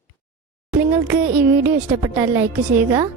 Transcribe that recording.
നിങ്ങൾക്ക് ഈ വീഡിയോ ഇഷ്ടപ്പെട്ടാൽ ലൈക്ക് ചെയ്യുക.